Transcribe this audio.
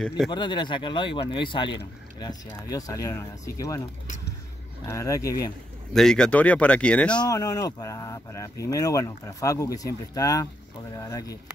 Lo importante era sacarlo y bueno, hoy salieron. Gracias a Dios salieron hoy. Así que bueno, la verdad que bien. ¿Dedicatoria para quiénes? No, para primero, bueno, para Facu, que siempre está, porque la verdad que